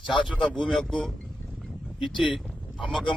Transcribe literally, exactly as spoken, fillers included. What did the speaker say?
శాశ్వత భూమి హక్కు ఇచ్చి అమ్మకం.